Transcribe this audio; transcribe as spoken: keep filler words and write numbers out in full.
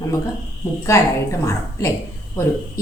നമുക്ക് മുക്കാലായിട്ട് മാറും, അല്ലേ? ഒരു.